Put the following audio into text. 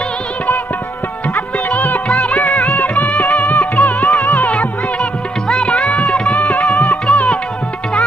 अपने पराए में ते, अपने पराए में ते।